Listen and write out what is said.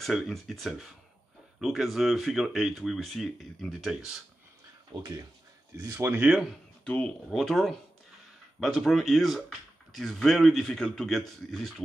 itself. Look at the figure 8, we will see in details. Okay, this one here, two rotor, but the problem is it is very difficult to get these two.